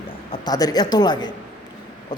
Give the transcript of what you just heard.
আর তাদের এত লাগে।